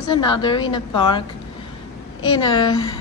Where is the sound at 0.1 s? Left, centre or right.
Centre.